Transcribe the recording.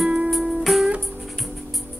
(no speech)